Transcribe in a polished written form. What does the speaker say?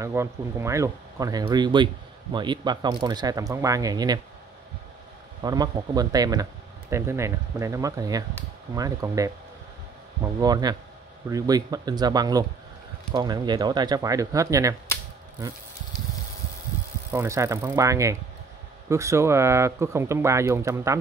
Gold full con máy luôn. Con này hàng Ryobi MX30, con này size tầm khoảng 3.000 nha anh em. Đó, nó mất một cái bên tem này nè, tem thế này nè, bên đây nó mất rồi nha. Con máy thì còn đẹp, màu gold ha, Ryobi made in Japan luôn. Con này cũng vậy, đổi tay trái phải được hết nha anh em. Ừ. Con này size tầm khoảng 3.000. Cước số cước 0.3 vô 180.